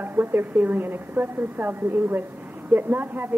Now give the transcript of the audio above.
What they're feeling and express themselves in English, yet not having